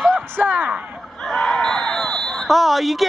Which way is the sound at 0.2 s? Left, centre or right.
Right.